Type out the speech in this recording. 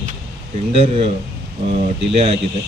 Tender delay ಆಗಿದೆ.